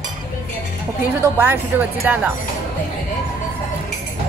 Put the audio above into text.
我平时都不爱吃这个鸡蛋的。